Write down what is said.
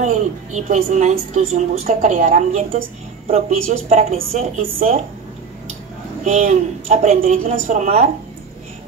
Y pues la institución busca crear ambientes propicios para crecer y ser, aprender y transformar.